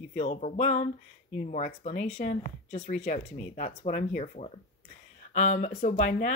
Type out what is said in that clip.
You feel overwhelmed, you need more explanation, just reach out to me. That's what I'm here for. So by now,